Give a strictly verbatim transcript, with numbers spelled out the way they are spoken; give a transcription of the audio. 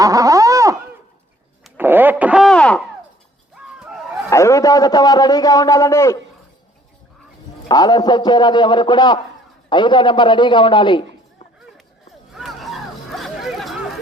ఆహా! కేక! ఐదో జత వారు రెడీగా ఉండాలండి. ఆలస్యం చేయరాదు ఎవరు కూడా. ఐదో నెంబర్ రెడీగా ఉండాలి.